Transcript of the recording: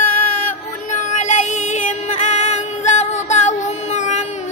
عليهم أأنذرتهم أم.